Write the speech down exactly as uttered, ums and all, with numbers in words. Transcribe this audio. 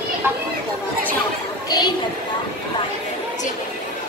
Abu Dawar K. Latha Nair Jamaica.